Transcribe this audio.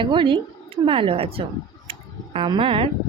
করি ভালো আছো। আমার।